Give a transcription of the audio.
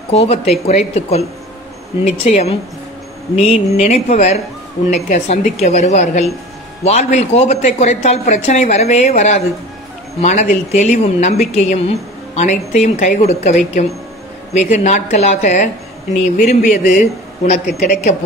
கோபத்தை குறைத்துக்கொள். நிச்சயம் நீ நினைப்பவர் உன்னை சந்திக்க வருவார்கள். வாழ்வில் கோபத்தை குறைத்தால் பிரச்சனை வரவே வராது. மனதில் தெளிவும் நம்பிக்கையும் அனைத்தையும் கைகொடுக்க வைக்கும். வெகு நாட்களாக நீ விரும்பியது உனக்கு கிடைக்கப்.